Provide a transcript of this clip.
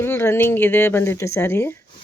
Full running ಇದೆ ಬಂದೈತೆ ಸ್ಯಾರಿ.